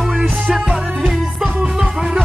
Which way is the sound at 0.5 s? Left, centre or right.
Centre.